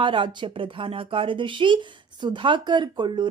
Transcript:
ರಾಜ್ಯ ಪ್ರಧಾನ ಕಾರ್ಯದರ್ಶಿ ಸುಧಾಕರ್ ಕೊಳ್ಳೂರ್.